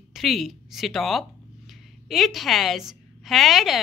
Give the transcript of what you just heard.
3. Stop. It has had.